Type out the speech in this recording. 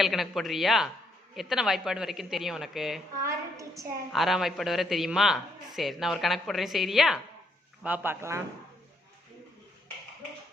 கணக்கு போடுறியா? எத்தனை வாய்ப்பாடு வரைக்கும் தெரியும் உனக்கு? 6 டீச்சர். ஆறாம் வாய்ப்பாடு வரை தெரியுமா? சரி, நான் ஒரு கணக்கு போடுறேன், சரியா? வா பார்க்கலாம்.